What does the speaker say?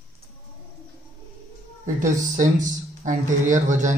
It is Sims anterior vaginal.